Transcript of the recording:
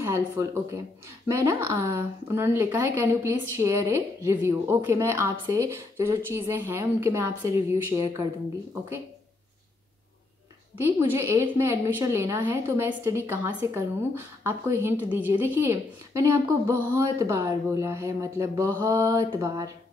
Helpful. Okay, मैं ना उन्होंने लिखा है can you please share a review. Okay, मैं आपसे जो जो चीज़ें हैं उनके मैं आपसे रिव्यू शेयर कर दूंगी। ओके दी, मुझे 8th में एडमिशन लेना है तो मैं स्टडी कहाँ से करूँ, आपको हिंट दीजिए। देखिए मैंने आपको बहुत बार बोला है, मतलब बहुत बार।